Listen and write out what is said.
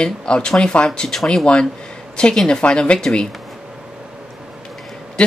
Of 25-21, taking the final victory.